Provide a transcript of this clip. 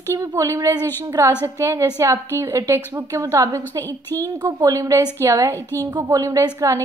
की भी पॉलीमराइजेशन करा सकते हैं, जैसे आपकी टेक्स्ट बुक के मुताबिक उसने इथीन को पॉलीमराइज किया हुआ है। इथीन को पॉलीमराइज कराने